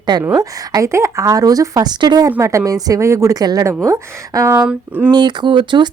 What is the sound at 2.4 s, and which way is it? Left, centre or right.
Speech, right.